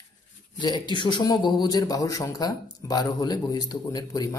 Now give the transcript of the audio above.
যে একটি সুষম বহুভুজের বাহুর সংখ্যা 12 হলে বহিস্থ কোণের পরিমাণ।